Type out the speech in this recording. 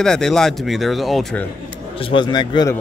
That they lied to me. There was an Ultra. Just wasn't that good of